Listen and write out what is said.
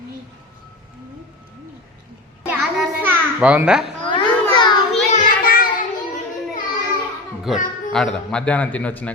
బాగుందా? గుడ్, ఆడదాం. మధ్యాహ్నం తినొచ్చినాక.